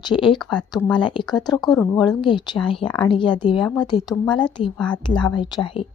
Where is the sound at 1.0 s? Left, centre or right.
Centre.